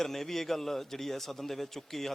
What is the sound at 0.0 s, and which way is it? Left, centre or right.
A man's voice, centre.